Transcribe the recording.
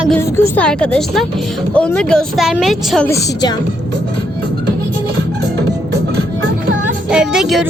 Gözükürse arkadaşlar onu göstermeye çalışacağım. Evde görüşürüz.